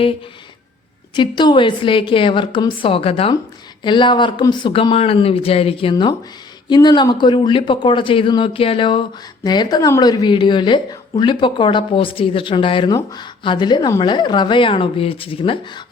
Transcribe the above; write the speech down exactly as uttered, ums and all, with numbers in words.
ചിത്തു വേഴ്സിലേക്ക് ഏവർക്കും സ്വാഗതം. എല്ലാവർക്കും സുഖമാണെന്ന് വിചാരിക്കുന്നു. ഇന്ന് നമുക്കൊരു ഉള്ളിപ്പക്കോട ചെയ്ത് നോക്കിയാലോ? നേരത്തെ നമ്മളൊരു വീഡിയോയിൽ ഉള്ളിപ്പക്കോട പോസ്റ്റ് ചെയ്തിട്ടുണ്ടായിരുന്നു. അതിൽ നമ്മൾ റവയാണ് ഉപയോഗിച്ചിരിക്കുന്നത്.